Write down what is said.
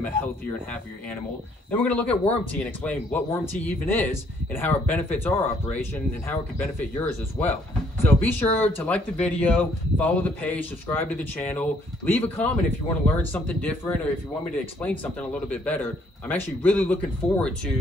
A healthier and happier animal. Then we're going to look at worm tea and explain what worm tea even is and how it benefits our operation and how it can benefit yours as well. So be sure to like the video, follow the page, subscribe to the channel, leave a comment if you want to learn something different or if you want me to explain something a little bit better. I'm actually really looking forward to